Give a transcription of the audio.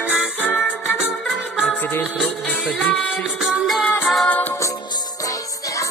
Anche dentro questa Gypsy.